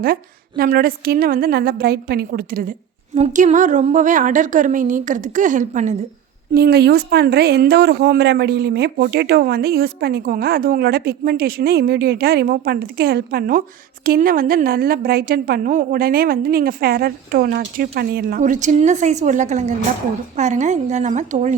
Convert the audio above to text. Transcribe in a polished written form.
நம்மளோட ஸ்கின்னை வந்து நல்லா பிரைட் பண்ணி கொடுத்துருது. முக்கியமாக ரொம்பவே அடர்கருமை நீக்கிறதுக்கு ஹெல்ப் பண்ணுது. நீங்கள் யூஸ் பண்ணுற எந்த ஒரு ஹோம் ரெமடியிலுமே பொட்டேட்டோ வந்து யூஸ் பண்ணிக்கோங்க. அது உங்களோட பிக்மெண்டேஷனை இமீடியட்டாக ரிமூவ் பண்ணுறதுக்கு ஹெல்ப் பண்ணும். ஸ்கின்னை வந்து நல்லா பிரைட்டன் பண்ணும். உடனே வந்து நீங்கள் fairer tone achieve பண்ணிடலாம். ஒரு சின்ன சைஸ் உருளைக்கிழங்கு இருந்தால் போதும். பாருங்கள், இந்த நம்ம தோல்.